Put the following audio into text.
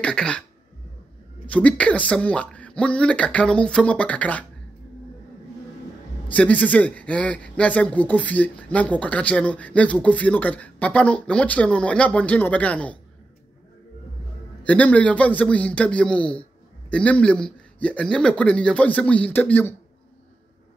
Kakra. Sɛ obi ka asɛm a, monwene kakra na momfa mu aba kakra. Sɛ bi sɛ na sɛ nkuokɔ fie na nkɔkɔ ka kyerɛ no na nkuokɔ fie no ka papa no ne ho kyerɛ no, ɛnyɛ abɔnten na ɔbɛka no. Ɛnɛ mmerɛ yɛmfa nsɛm hinta bie mu. Ɛnɛ mmerɛ mu yɛ nneɛma ɛkɔ n'anim, yɛmfa nsɛm hinta bie mu.